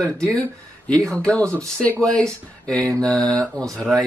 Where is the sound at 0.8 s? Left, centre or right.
Centre.